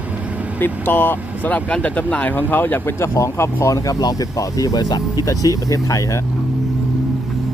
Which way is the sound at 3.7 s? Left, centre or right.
Left.